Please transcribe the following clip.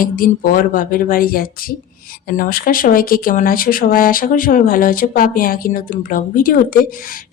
একদিন পর বাপের বাড়ি যাচ্ছি। নমস্কার সবাইকে, কেমন আছো সবাই? আশা করি সবাই ভালো আছো। পাপি আঁকি নতুন ব্লগ ভিডিওতে।